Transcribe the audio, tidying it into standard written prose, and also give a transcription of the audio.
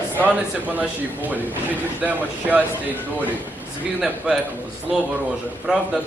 Станеться по нашій волі, що діждемо щастя й долі, згине пекло, зло вороже, правда.